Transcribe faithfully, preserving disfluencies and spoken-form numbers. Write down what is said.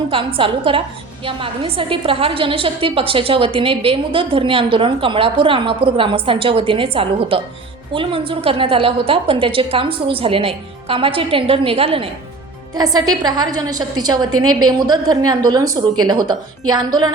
काम चालू करा या मागणीसाठी प्रहार जनशक्ती पक्षाच्या वतीने बेमुदत धरणे आंदोलन कमळापूर रामापूर ग्रामस्थांच्या वतीने चालू होतं. पूल मंजूर करण्यात आला होता, पण त्याचे काम सुरू झाले नाही. कामाचे टेंडर निघालं नाही. त्यासाठी प्रहार जनशक्तीच्या वतीने बेमुदत धरणे आंदोलन सुरू केलं होतं. या आंदोलनात.